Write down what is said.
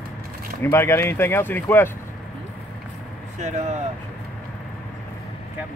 Anybody got anything else? Any questions? You said Captain.